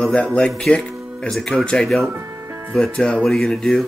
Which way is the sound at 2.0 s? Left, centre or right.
Right.